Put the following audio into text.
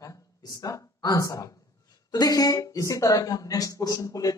इसका आंसर आ गया। तो देखिए इसी तरह के हम नेक्स्ट क्वेश्चन को लेते।